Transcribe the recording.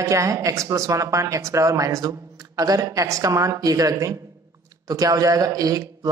क्या है, x plus 1 upon x बराबर -2। अगर x का मान 1 रख दें तो क्या हो जाएगा, 1।